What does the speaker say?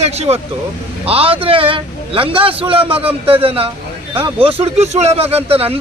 ಇವತ್ತು. ಆದ್ರೆ ಲಂಗ ಸುಳ ಮಗ ಅಂತ ಇದ್ದಾನ, ಬೋಸುಡ್ಕಿ ಸುಳ ಮಗ ಅಂತ. ನನ್ನ.